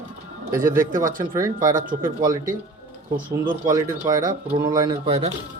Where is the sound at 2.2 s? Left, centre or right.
Centre.